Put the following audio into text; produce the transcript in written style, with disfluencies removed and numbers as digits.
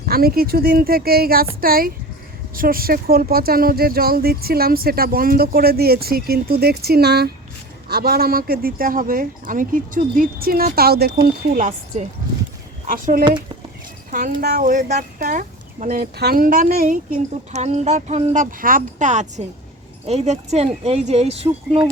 আমি কিছুদিন থেকে এই গাছটাই সর্ষে খোল পচানো যে জল দিচ্ছিলাম সেটা বন্ধ করে দিয়েছি, কিন্তু দেখছি না আবার আমাকে দিতে হবে। আমি কিচ্ছু দিচ্ছি না, তাও দেখুন ফুল আসছে। আসলে ঠান্ডা ওয়েদারটা, মানে ঠান্ডা নেই কিন্তু ঠান্ডা ঠান্ডা ভাবটা আছে। এই দেখছেন, এই যে এই শুকনো।